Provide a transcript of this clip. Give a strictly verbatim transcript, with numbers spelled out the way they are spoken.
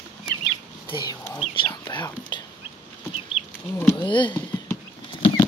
They won't jump out. What?